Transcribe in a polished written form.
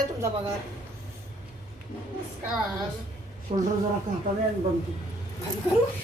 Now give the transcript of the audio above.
तुमचा पगार. नमस्कार. शोल्डर जरा करता नाही आणि बंद. बंद करू.